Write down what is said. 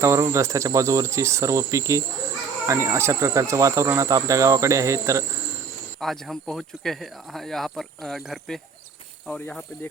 वातावरण, रस्त्याच्या बाजूवरची सर्व पिके आणि अशा प्रकारचं वातावरण आता आपल्या गावाकडे आहे. तर आज हम पहुंच चुके हैं यहाँ पर घर पे और यहाँ पे देख.